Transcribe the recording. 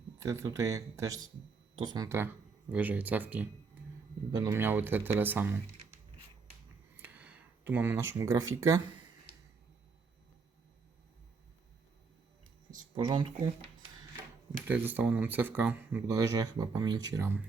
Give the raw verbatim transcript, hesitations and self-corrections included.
Te tutaj też to są te wyżej cewki. Będą miały te tyle samo. Tu mamy naszą grafikę. Jest w porządku. I tutaj została nam cewka bodajże chyba pamięci RAM.